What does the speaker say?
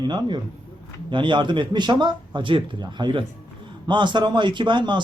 İnanmıyorum. Yani yardım etmiş ama acayiptir yani hayret. Ma ansar ama iki ben.